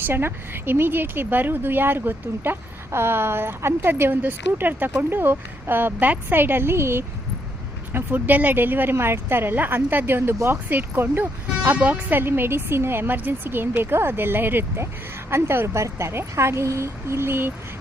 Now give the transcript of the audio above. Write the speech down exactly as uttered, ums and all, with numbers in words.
ತಕ್ಷಣ ಇಮಿಡಿಯೇಟ್ಲಿ ಬರುವುದು ಯಾರು ಗೊತ್ತುಂಟಾ? ಆ, ಅಂಥದ್ದೇ ಒಂದು ಸ್ಕೂಟರ್ ತಗೊಂಡು ಬ್ಯಾಕ್ ಸೈಡಲ್ಲಿ ಫುಡ್ಡೆಲ್ಲ ಡೆಲಿವರಿ ಮಾಡ್ತಾರಲ್ಲ, ಅಂಥದ್ದೇ ಒಂದು ಬಾಕ್ಸ್ ಇಟ್ಕೊಂಡು, ಆ ಬಾಕ್ಸಲ್ಲಿ ಮೆಡಿಸಿನ್, ಎಮರ್ಜೆನ್ಸಿಗೆ ಏನು ಬೇಕೋ ಅದೆಲ್ಲ ಇರುತ್ತೆ, ಅಂಥವ್ರು ಬರ್ತಾರೆ. ಹಾಗೆ ಈ- ಇಲ್ಲಿ.